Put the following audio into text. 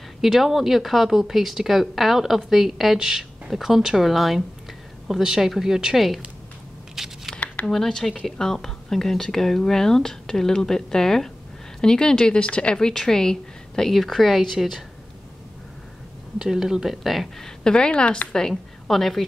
You don't want your cardboard piece to go out of the edge, the contour line of the shape of your tree. And when I take it up, I'm going to go round, do a little bit there. And you're going to do this to every tree that you've created. Do a little bit there. The very last thing on every